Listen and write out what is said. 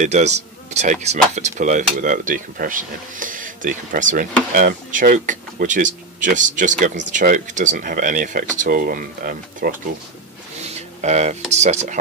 It does take some effort to pull over without the decompressor in. Choke, which is just governs the choke, doesn't have any effect at all on throttle. Set at